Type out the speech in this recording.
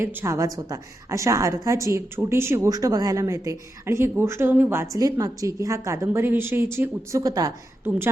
एक छावाच होता. अशा अर्थाची एक छोटीशी गोष्ट बघायला मिळते आणि ही गोष्ट तुम्ही वाचलीत मागची की ह्या कादंबरीविषयीची उत्सुकता तुमच्या.